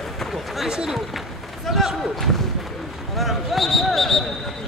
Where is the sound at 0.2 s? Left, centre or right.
Centre.